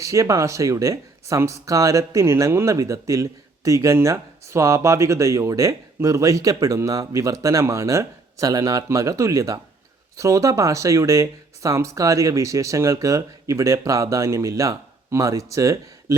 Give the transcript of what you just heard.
ലക്ഷ്യഭാഷയുടെ സംസ്കാരത്തിനിണങ്ങുന്ന വിധത്തിൽ തികഞ്ഞ സ്വാഭാവികതയോടെ നിർവഹിക്കപ്പെടുന്ന വിവർത്തനമാണ് ചലനാത്മക തുല്യത. സ്രോതഭാഷയുടെ സാംസ്കാരിക വിശേഷങ്ങൾക്ക് ഇവിടെ പ്രാധാന്യമില്ല. മറിച്ച്.